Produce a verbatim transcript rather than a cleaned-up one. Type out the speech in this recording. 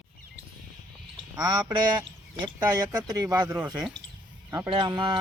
આ આપણે એકતા એકત્રી બાજરો છે. આપણે આમાં.